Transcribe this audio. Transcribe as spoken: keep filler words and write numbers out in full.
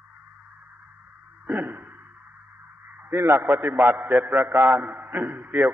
ที่หลักปฏิบัติเจ็ดประการ เกี่ยว